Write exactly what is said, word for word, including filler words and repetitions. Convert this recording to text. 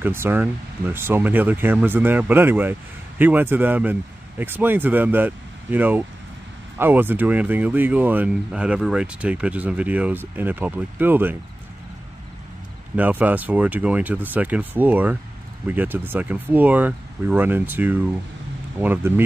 Concern. And there's so many other cameras in there. But anyway, he went to them and explained to them that, you know, I wasn't doing anything illegal and I had every right to take pictures and videos in a public building. Now fast forward to going to the second floor. We get to the second floor, we run into one of the